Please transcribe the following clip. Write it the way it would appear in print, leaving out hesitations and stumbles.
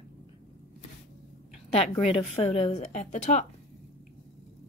That grid of photos at the top.